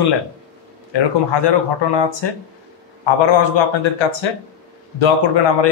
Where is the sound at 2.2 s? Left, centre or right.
Left.